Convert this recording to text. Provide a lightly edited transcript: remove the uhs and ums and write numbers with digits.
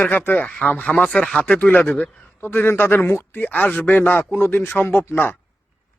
হামাসের হাতে তুলে দেবে, ততদিন তাদের মুক্তি আসবে না, কোনোদিন সম্ভব না।